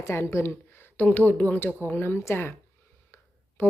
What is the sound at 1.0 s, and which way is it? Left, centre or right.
A woman's voice, left.